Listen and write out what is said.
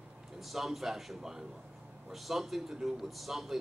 In some fashion, by and large, or something to do with something.